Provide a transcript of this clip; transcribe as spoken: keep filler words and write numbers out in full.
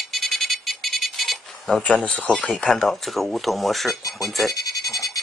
然后转的时候可以看到这个无头模式会在。